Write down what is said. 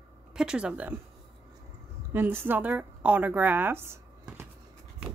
Pictures of them. And this is all their autographs.